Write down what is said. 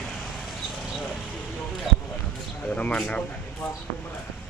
เติมน้ำมันครับ